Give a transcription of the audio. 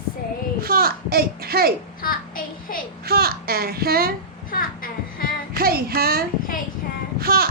စိတ် ဟအိတ်ဟိတ် ဟာအိတ်ဟိတ် ဟအန်ဟန် ဟာအန်ဟန် ဟိတ်ဟန် ဟိတ်ဟန် ဟ။